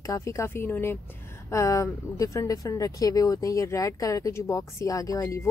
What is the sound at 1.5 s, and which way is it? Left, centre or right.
Speech, left.